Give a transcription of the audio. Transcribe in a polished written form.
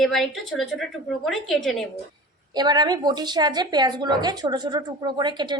এবার একটু ছোট ছোট টুকরো করে কেটে নেব। এবার আমি বটির সাহায্যে পেঁয়াজগুলোকে ছোট ছোট টুকরো করে কেটে।